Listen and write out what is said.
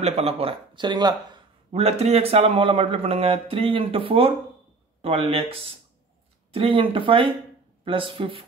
பண்ண போகிறேன், சரிங்களா? உள்ள 3x ஆல மூலம் மல்டிப்ளை பண்ணுங்கள். 3 into 4 12x, 3 into 5 plus 50.